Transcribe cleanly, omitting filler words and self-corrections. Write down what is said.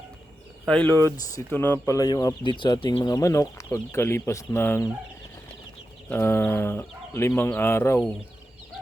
Hi Lods, ito na pala yung update sa ating mga manok pagkalipas ng 5 araw.